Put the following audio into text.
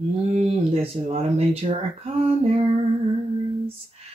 There's a lot of major arcanas.